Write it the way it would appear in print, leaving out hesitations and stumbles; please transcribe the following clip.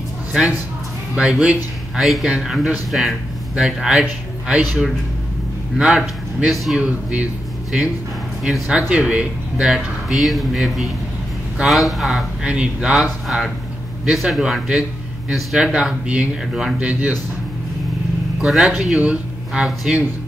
Sense by which I can understand that I should not misuse these things in such a way that these may be cause of any loss or disadvantage instead of being advantageous. Correct use of things.